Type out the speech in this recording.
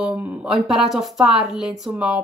Ho imparato a farle, insomma, ho